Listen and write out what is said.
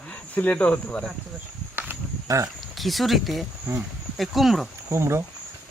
সিলেটও হতে পারে। হ্যাঁ। খিচুড়িতে এই কুমড়ো। কুমড়ো।